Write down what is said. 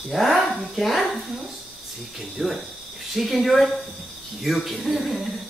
Yeah, you can? Mm-hmm. So you can do it. If she can do it, you can do it.